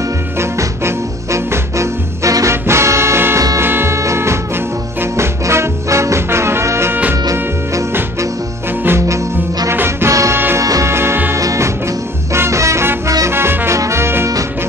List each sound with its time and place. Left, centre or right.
0.4 s music: right
3.3 s music: right
3.6 s music: right
9.7 s music: right
10.9 s music: right